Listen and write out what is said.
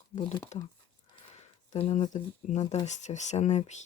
буде так. Та надасться вся необхідна.